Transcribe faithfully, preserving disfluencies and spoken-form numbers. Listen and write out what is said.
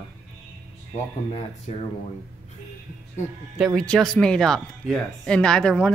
Welcome mat ceremony. That we just made up. Yes. And neither one.